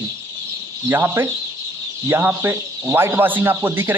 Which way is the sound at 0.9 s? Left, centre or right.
Right.